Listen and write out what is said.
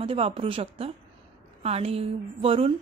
वापरू शकता. आणि वरून.